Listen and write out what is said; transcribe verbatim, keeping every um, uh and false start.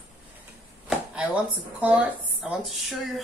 I want to cut. I want to show you.